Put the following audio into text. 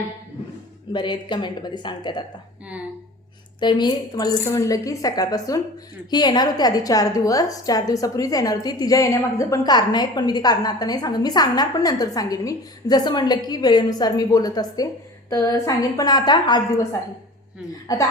बरे आहेत, कमेंटमध्ये सांगतात आता. तर मी तुम्हाला जसं म्हणलं की सकाळपासून ही येणार होती आधी 4 दिवस, 4 दिवसापूर्वीच येणार होती. तिच्या येण्यामागचं पण कारण आहेत, पण मी ती कारणं आता नाही सांगत. मी सांगणार पण नंतर सांगेन. मी जसं म्हणलं की वेळेनुसार मी बोलत असते तर सांगेन, पण आता 8 दिवस आहे. आता.